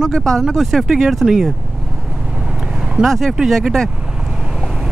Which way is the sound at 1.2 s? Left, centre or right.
Centre.